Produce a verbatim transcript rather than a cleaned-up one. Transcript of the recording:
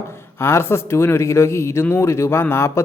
R S S ടുവിന് ഒരു കിലോയ്ക്ക് ഇരുന്നൂറ് രൂപ നാൽപ്പത്തി.